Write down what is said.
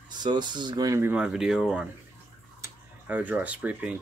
So this is going to be my video on how to draw a spray paint.